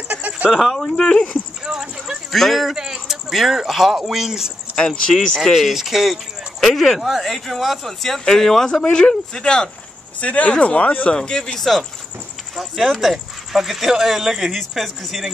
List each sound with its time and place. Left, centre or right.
0.5 s speech: centre
1.7 s a sound: centre
2.3 s speech: centre
4.7 s speech: centre
5.1 s speech: centre
10.2 s speech: left
11.1 s speech: centre
12.5 s speech: centre